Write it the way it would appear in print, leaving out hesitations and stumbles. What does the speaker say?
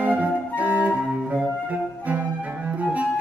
(no speech)